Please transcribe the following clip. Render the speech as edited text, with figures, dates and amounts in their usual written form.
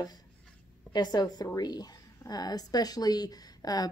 SO3, especially